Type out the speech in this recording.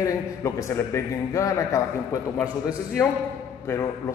Lo que se les venga en gana, cada quien puede tomar su decisión, pero los